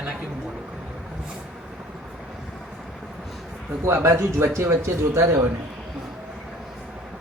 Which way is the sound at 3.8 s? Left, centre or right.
Right.